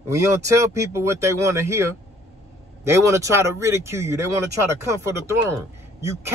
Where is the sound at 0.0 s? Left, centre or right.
Centre.